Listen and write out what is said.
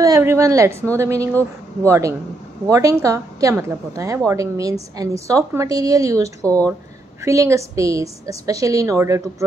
Everyone, let's know the meaning of wadding. Wadding का क्या मतलब होता है? Wadding means any soft material used for filling a space, specially in order to